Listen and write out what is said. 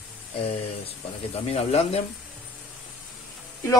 Para que también ablanden. Y lo